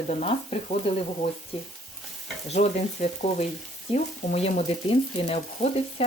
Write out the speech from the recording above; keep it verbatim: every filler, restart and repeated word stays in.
До нас приходили в гості. Жоден святковий стіл у моєму дитинстві не обходився.